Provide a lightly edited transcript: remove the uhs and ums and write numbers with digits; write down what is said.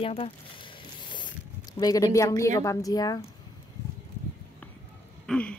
Biang ta. Wei ka da biang mi ko bam jia.